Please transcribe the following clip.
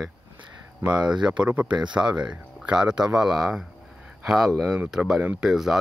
Mas já parou pra pensar, velho? O cara tava lá, ralando, trabalhando pesado.